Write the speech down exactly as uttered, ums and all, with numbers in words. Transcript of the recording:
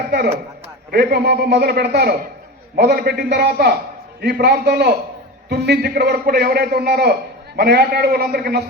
చేస్తారు. రేపే మాప మొదలు పెడతారు. మొదలు పెట్టిన తర్వాత ఈ ప్రాంతంలో తుని నుంచి ఇక్కడ వరకు కూడా ఎవరైతే ఉన్నారో మన ఏటాడు వాళ్ళందరికీ నష్టం.